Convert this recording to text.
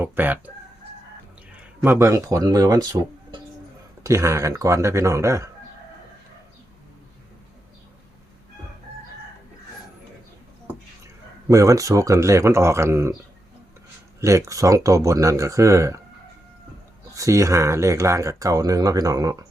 68 มาเบิ่งผลมือวันศุกร์ ที่หากันก่อนได้อพี่น้องเด้อ มือวันศุกร์กันเลขมันออกกัน เลขสองตัวบนนั่นก็คือ45เลขล่างกับ91เนาะพี่น้องเนาะ